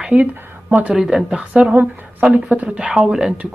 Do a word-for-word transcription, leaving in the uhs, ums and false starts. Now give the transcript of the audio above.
وحيد، ما تريد أن تخسرهم. صار لك فترة تحاول أن.